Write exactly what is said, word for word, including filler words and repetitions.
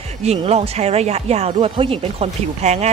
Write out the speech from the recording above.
หญิงลองใช้ระยะยาวด้วยเพราะหญิงเป็นคนผิวแพ้ง่าย